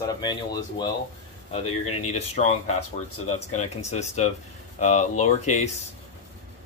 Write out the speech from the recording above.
Setup manual as well, that you're going to need a strong password. So that's going to consist of lowercase,